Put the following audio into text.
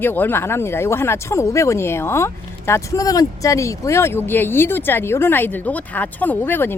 가격 얼마 안 합니다. 이거 하나 1,500원이에요. 자, 1,500원짜리 있고요. 여기에 2두짜리 이런 아이들도 다 1,500원입니다.